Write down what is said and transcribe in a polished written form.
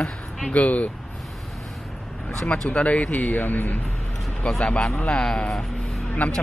G. Trước mặt chúng ta đây thì có giá bán là 500.